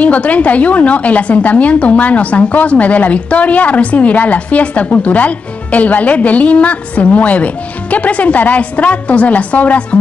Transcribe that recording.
Domingo 31, el asentamiento humano San Cosme de la Victoria recibirá la fiesta cultural El Ballet de Lima se Mueve, que presentará extractos de las obras